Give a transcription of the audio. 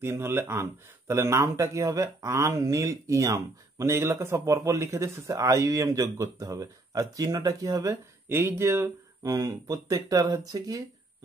তিন হলে আন। তাহলে নামটা কি হবে? আন নীল ইয়াম, মানে এগুলোকে সব পরপর লিখে দিয়ে শেষে IUM যোগ করতে হবে। আর চিহ্নটা কি হবে? এই যে প্রত্যেকটার হচ্ছে কি